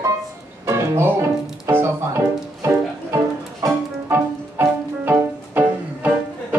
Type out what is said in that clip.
Oh, so fun.